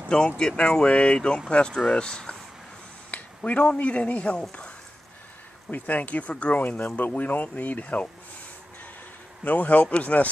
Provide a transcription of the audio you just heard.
Don't get in our way. Don't pester us. We don't need any help. We thank you for growing them, but we don't need help. No help is necessary.